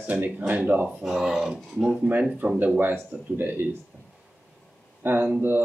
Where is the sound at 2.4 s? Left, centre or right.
Right.